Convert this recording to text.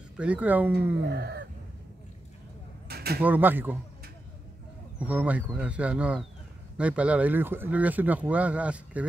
Perico era un jugador mágico, un jugador mágico, o sea, no hay palabra. Ahí lo voy a hacer una jugada que